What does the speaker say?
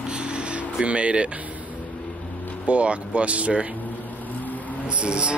We made it. Blockbuster. This is